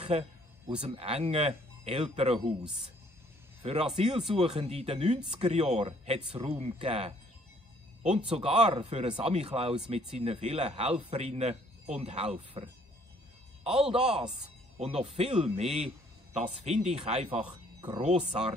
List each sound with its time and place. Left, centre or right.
0.0 s speech: centre
3.9 s a man's voice: centre
8.3 s a man's voice: centre
16.3 s a man's voice: centre